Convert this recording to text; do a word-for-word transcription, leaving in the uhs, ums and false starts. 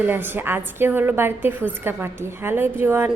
চলে আসে। আজকে হলো বাড়িতে ফুচকা party. Hello everyone.